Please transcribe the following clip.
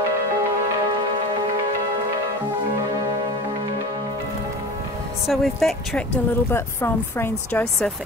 So we've backtracked a little bit from Franz Josef